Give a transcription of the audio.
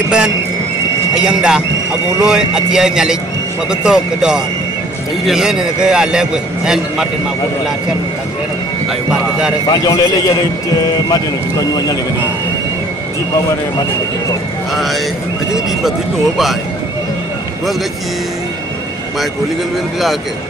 Bɛ̈n, ayäŋda abuk looi athiɛɛi Nhialic, ku abï thök ë dɔ̈ɔ̈r. Yen ke alɛ̈k we, ɛn Martin Makur la chairman ta Greater Bahr el Ghazal. Pan Jonglei le yen, Martin cï kɔc nyuɔɔth Nhialic kënë. Cï power Martin cï kɔc. Ai, acïn dït ba dhil ke wo baai. Because ka cï Michael ke lueel ke ake.